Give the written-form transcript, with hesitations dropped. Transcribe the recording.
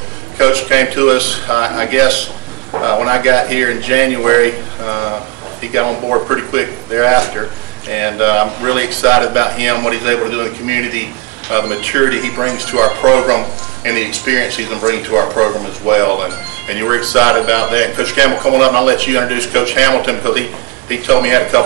Coach came to us, I guess, when I got here in January. He got on board pretty quick thereafter, and I'm really excited about him, what he's able to do in the community, the maturity he brings to our program, and the experience he's going to bring to our program as well. And you were excited about that. And Coach Campbell, come on up, and I'll let you introduce Coach Hamilton because he told me he had a couple.